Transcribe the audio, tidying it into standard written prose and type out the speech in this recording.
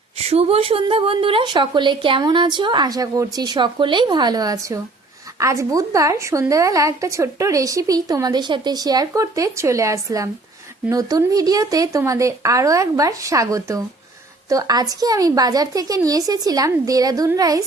শুভ সন্ধ্যা বন্ধুরা, সকলে কেমন আছো? আশা করছি সকলেই ভালো আছো। আজ বুধবার সন্ধ্যাবেলা একটা ছোট্ট রেসিপি তোমাদের সাথে শেয়ার করতে চলে আসলাম। নতুন ভিডিওতে তোমাদের আরও একবার স্বাগত। তো আজকে আমি বাজার থেকে নিয়ে এসেছিলাম দেরাদুন রাইস।